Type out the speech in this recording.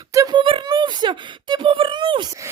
Ти повернувся! Ти повернувся!